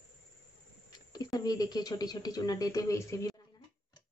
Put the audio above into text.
इस पर भी देखिए छोटी छोटी चुनर देते हुए इसे भी बना लेना है।